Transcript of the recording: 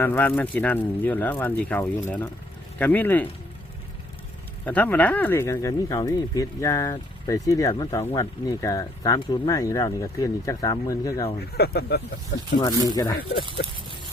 นั่นว่านมันสินั่นอยู่แล้ววันที่เขาอยู่แล้วเนาะก็มีเลย ก็ธรรมดาเลยกันก็มีเขามีผิดอย่าไปซีเรียสมันต่องวดนี่ก็30มาอีกแล้วนี่ก็ขึ้นอีกจัก30,000คือเก่า งวดนี้ก็ได้